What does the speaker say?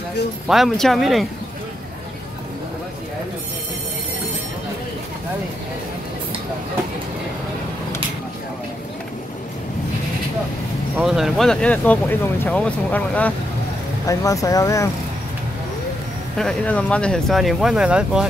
Vaya muchachos, miren. Vamos a ver, bueno, tiene todo poquito, muchachos. Vamos a jugar acá. Hay más allá, vean. Pero ahí es lo más necesario. Bueno, la vez